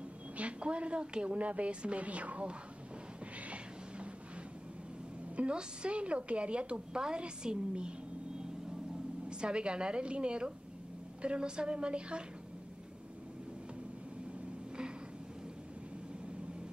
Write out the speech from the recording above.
Me acuerdo que una vez me dijo: no sé lo que haría tu padre sin mí. Sabe ganar el dinero, pero no sabe manejarlo.